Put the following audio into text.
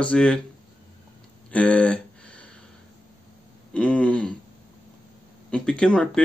Fazer um pequeno arpejo.